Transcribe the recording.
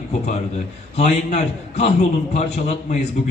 Kopardı. Hainler kahrolun, parçalatmayız bu.